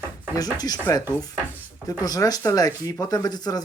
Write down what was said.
Nie rzucisz petów, tylko żresz te leki i potem będzie coraz